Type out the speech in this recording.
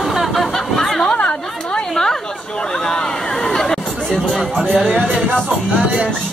Doucement là, doucement, Emma. Allez, allez, allez, les garçons. Allez.